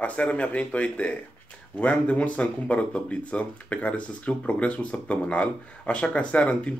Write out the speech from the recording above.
Aseară mi-a venit o idee. Voiam de mult să-mi cumpăr o tabliță pe care să scriu progresul săptămânal, așa că aseară, în timp